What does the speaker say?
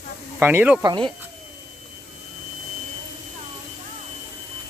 ฝั่งนี้ลูกฝั่งนี้